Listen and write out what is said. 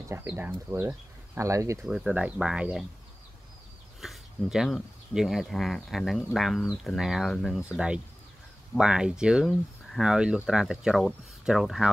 ចាស់ពីដើមធ្វើឥឡូវគេធ្វើសណ្ដែកបាយដែរអញ្ចឹងយើងអាចថាអាហ្នឹងដាំតំណាលនឹងសណ្ដែកបាយយើងហើយលុះត្រាតែច្រូតច្រូតហើយ។